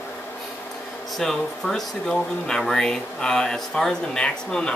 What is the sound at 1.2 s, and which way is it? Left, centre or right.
Speech, centre.